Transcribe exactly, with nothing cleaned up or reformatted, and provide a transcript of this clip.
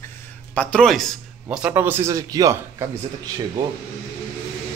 Patrões, vou mostrar pra vocês hoje aqui, ó, camiseta que chegou.